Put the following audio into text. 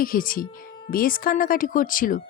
রেখেছি, বেশ কান্নাকাটি করছিল।